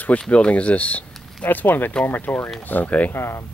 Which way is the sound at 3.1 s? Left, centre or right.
Left.